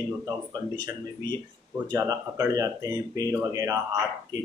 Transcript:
होता है, उस कंडीशन में भी बहुत ज़्यादा अकड़ जाते हैं पैर वगैरह, हाथ के।